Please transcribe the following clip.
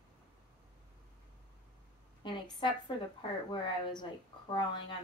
And except for the part where I was like crawling on